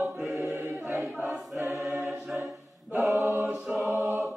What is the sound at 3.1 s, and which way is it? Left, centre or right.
Mantra, right.